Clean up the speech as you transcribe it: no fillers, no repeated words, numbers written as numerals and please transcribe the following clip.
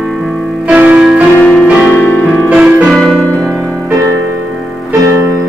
(no speech)